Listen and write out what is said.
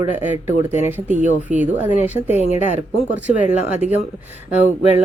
ഇട്ട് കൊടുത്തതിന് ശേഷം തീ ഓഫ് ചെയ്തു. അതിനുശേഷം തേങ്ങയുടെ അരപ്പും കുറച്ച് വെള്ളം, അധികം വെള്ളം.